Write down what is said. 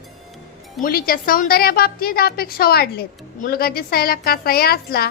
मुलीच्या सौंदर्याबाबतीत अपेक्षा वाढलेत. मुलगा दिसायला कसाही असला.